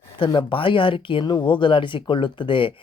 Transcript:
ತನ್ನ ಬಾಯಾರಿಕೆಯನ್ನು ಹೋಗಲಾಡಿಸಿಕೊಳ್ಳುತ್ತದೆ.